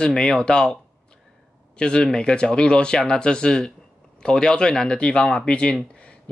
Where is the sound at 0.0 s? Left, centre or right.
Centre.